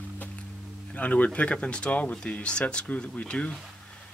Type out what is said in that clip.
An Underwood pickup install with the set screw that we do.